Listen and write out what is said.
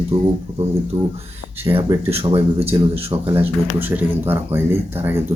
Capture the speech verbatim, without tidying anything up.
কিন্তু প্রথম কিন্তু সেই আপডেটটি সবাই ভেবেছিল যে সকালে আসবে, তো সেটা কিন্তু আর হয়নি। তারা কিন্তু।